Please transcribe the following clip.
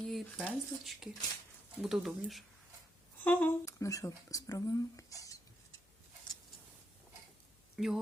Пензлички. Буде удобніше. Ну що, спробуємо. Його.